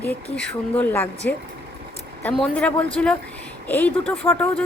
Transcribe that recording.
কি সুন্দর লাগছে। তা মন্দিরা বলছিল এই দুটো ফটোও।